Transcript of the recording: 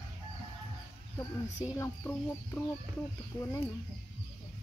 ជប់ស៊ីឡងព្រួបព្រួបព្រួបតកួននេះណា។